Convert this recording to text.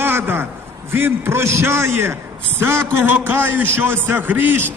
Влада, Він прощає всякого каючогося грішника.